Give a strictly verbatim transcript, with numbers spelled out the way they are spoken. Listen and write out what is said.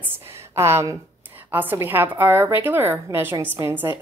Um, also, we have our regular measuring spoons.